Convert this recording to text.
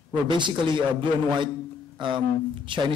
Were basically blue and white Chinese.